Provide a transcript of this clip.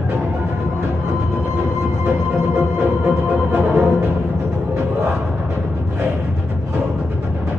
(no speech)